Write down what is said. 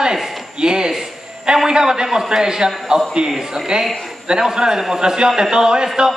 Yes. And we have a demonstration of this, okay? Tenemos una demostración de todo esto.